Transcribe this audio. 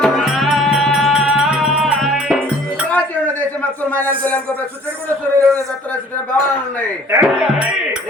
రాజ్యం దేశం మక్కులు మైనాలు గుల్లాలు గోపురాలు చుట్టూ కూడా సూర్యులు రత్న చిత్ర భవనాలు ఉన్నాయి.